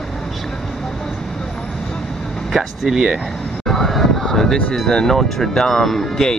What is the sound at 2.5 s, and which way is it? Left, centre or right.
Speech, centre.